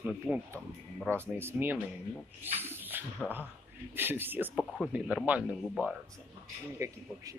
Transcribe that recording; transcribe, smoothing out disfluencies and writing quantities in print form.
Пункт, там разные смены, ну, все спокойные, нормально улыбаются. Никаких вообще.